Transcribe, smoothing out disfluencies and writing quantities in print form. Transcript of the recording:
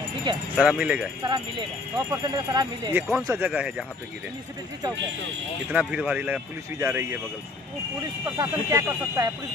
ठीक है, शराब मिलेगा, शराब मिलेगा, 100% शराब मिलेगा। ये कौन सा जगह है जहाँ पे गिरे? म्यूनिसिपैलिटी चौक है। इतना भीड़ भारी लगा, पुलिस भी जा रही है बगल से। वो पुलिस प्रशासन क्या कर सकता है? पुलिस।